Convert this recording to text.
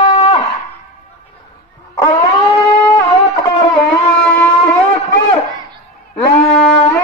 Allahu Akbar, Allahu Akbar. La.